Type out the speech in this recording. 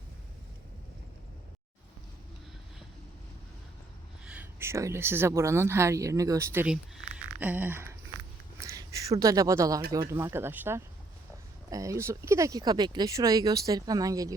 Şöyle size buranın her yerini göstereyim. Şurada labadalar gördüm arkadaşlar. Yusuf 2 dakika bekle. Şurayı gösterip hemen geliyorum.